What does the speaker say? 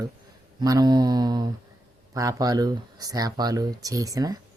మనము పాపాలు శాపాలు చేసిన.